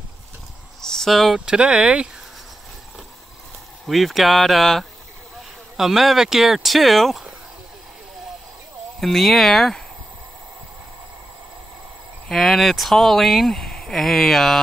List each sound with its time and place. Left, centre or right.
0.7 s a sound: centre
1.4 s speech: centre
3.8 s speech: centre
9.0 s speech: centre
12.3 s speech: centre